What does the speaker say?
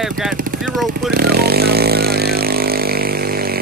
I've got zero footage the whole time we've been out here.